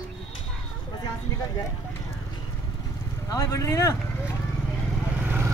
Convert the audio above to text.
बस यहाँ से निकल जाए। हाँ भाई बन रही है ना।